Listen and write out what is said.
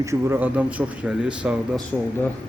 Çünki bura adam çox gəlir, sağda, solda.